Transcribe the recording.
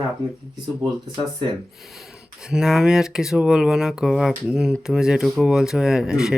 আপনি কি কিছু বলতে চাচ্ছেন? না, আমি আর কিছু বলবো না কো, তুমি যেটুকু বলছো।